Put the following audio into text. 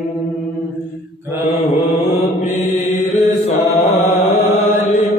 कहो पीर सालिम।